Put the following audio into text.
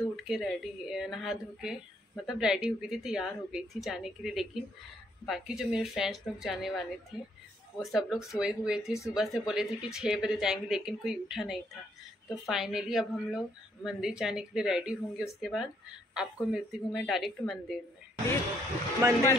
उठ के रेडी, नहा धो के मतलब रेडी हो गई थी, तैयार हो गई थी जाने के लिए। लेकिन बाकी जो मेरे फ्रेंड्स लोग जाने वाले थे वो सब लोग सोए हुए थे। सुबह से बोले थे कि 6 बजे जाएंगे, लेकिन कोई उठा नहीं था। तो फाइनली अब हम लोग मंदिर जाने के लिए रेडी होंगे। उसके बाद आपको मिलती हूँ मैं डायरेक्ट मंदिर में। मंदिर।